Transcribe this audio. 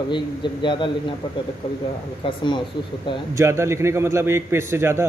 कभी जब ज़्यादा लिखना पड़ता है तो कभी कभी हल्का सा महसूस होता है। ज़्यादा लिखने का मतलब एक पेज से ज़्यादा?